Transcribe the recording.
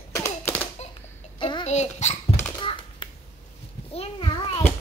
You know.